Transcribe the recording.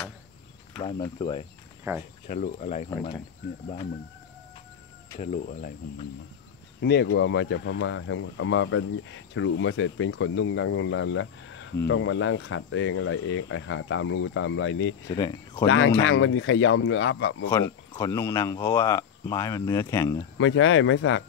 บ้านมันสวย ใคร ฉลุอะไรของมันเนี่ยบ้านมึงฉลุอะไรของมึง เนี่ยกูเอามาจากพม่าทั้งหมดเอามาเป็นฉลุมาเสร็จเป็นขนนุ่งนางนุ่งนันแล้วต้องมานั่งขัดเองอะไรเองไอหาตามรูตามอะไรนี่ แสดงขน จ้าง นุ่งนาง ช่างมันมีใครยอมรับอ่ะ ขนนุ่งนางเพราะว่าไม้มันเนื้อแข็งอะ ไม่ใช่ไม้สัก